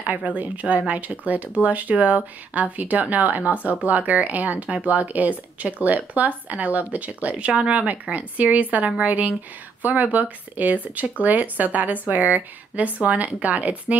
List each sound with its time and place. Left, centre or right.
0.0 s speech: right